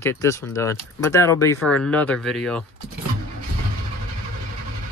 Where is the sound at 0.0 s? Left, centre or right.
Centre.